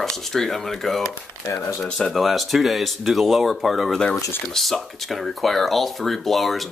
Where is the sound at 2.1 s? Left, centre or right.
Centre.